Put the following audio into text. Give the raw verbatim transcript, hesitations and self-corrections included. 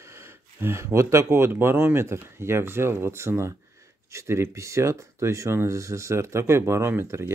Вот такой вот барометр я взял, вот цена четыре пятьдесят, то есть он из СССР. Такой барометр я